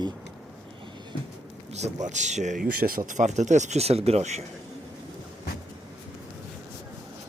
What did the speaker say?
Zobaczcie, już jest otwarte. To jest przy Selgrosie.